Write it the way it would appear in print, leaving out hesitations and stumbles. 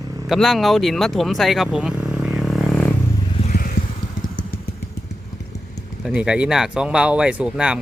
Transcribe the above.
กำลังเอาดินมาถมใส่ครับผม ตอนนี้ก็อีนาคสองเบาเอาไว้สูบน้ำ